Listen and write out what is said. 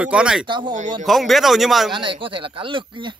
Con này cá hồ luôn. Không biết đâu nhưng mà cá này có thể là cá lực nhá.